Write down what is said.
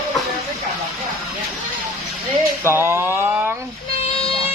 สอง